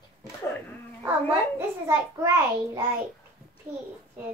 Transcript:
Oh, this is like grey, like peach.